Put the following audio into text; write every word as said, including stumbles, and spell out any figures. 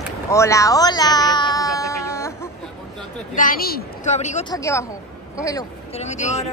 Hola, hola. Dani, tu abrigo está aquí abajo. Cógelo, te lo metí ahí.